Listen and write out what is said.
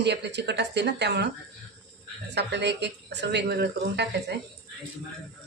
आपली चिकट असते ना, त्यामुळं असं आपल्याला एक एक असं वेगवेगळं करून टाकायचं आहे.